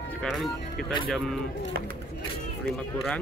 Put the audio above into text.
Sekarang kita jam 5 kurang.